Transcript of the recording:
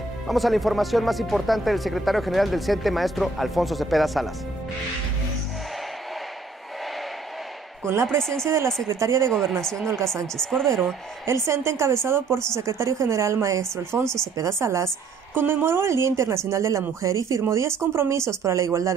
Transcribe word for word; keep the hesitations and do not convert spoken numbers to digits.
Vamos a la información más importante del secretario general del C E N T E, maestro Alfonso Cepeda Salas. Con la presencia de la secretaria de Gobernación Olga Sánchez Cordero, el C E N T E, encabezado por su secretario general maestro Alfonso Cepeda Salas, conmemoró el Día Internacional de la Mujer y firmó diez compromisos para la igualdad.